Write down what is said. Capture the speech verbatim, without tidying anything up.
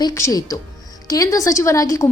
ಅಪೇಕ್ಷೆ ಇತ್ತು. ಕೇಂದ್ರ ಸಚಿವರಾಗಿ.